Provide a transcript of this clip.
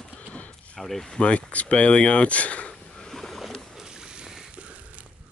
Howdy. Mike's bailing out.